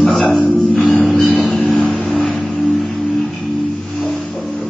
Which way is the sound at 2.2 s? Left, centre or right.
Left.